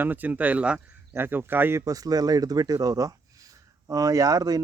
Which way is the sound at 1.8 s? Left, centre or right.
Right.